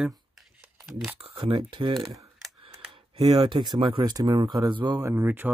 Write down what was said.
Just connect it. Here it takes a micro SD memory card as well and recharge.